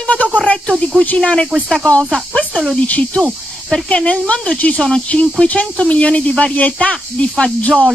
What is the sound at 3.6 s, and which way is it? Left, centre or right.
Speech, centre.